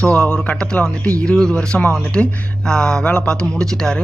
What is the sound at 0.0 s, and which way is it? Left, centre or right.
Speech, centre.